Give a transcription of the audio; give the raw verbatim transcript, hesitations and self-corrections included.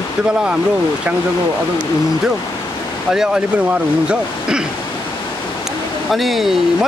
त्यो बेला हाम्रो स्याङ्जाको अध्यक्ष हुनुहुन्थ्यो, अहिले अहिले पनि उहाँहरू हुनुहुन्छ। अनि।